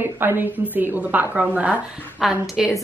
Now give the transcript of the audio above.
I know you can see all the background there, and it is